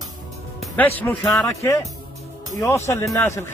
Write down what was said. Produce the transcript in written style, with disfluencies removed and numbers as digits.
بس مشاركة يوصل للناس.